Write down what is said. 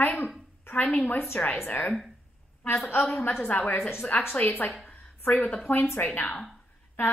Priming moisturizer. And I was like, okay, how much is that? Where is it? She's like, actually, it's like free with the points right now. And I